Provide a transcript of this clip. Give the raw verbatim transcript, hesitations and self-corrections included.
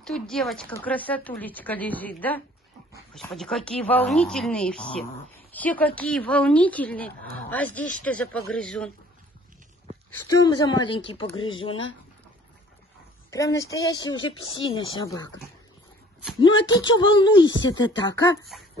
Тут девочка, красотулечка лежит, да? Господи, какие волнительные все. Все какие волнительные. А здесь что за погрызун? Что за маленький погрызун, а? Прям настоящая уже псина собака. Ну, а ты что волнуешься-то так, а?